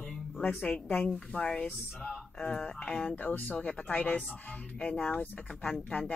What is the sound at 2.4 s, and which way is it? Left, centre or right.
Music, centre.